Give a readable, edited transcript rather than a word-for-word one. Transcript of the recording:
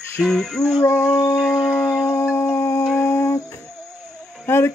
Sheetrock. Had a